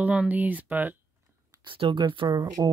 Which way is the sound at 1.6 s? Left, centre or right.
Right.